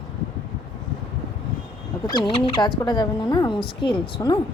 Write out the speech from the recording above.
ওকে তো নিয়ে নিয়ে কাজ করা যাবে না, না মুশকিল। শোনো।